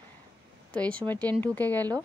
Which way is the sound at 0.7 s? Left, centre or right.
Centre.